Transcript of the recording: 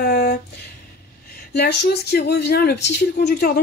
La chose qui revient, le petit fil conducteur dans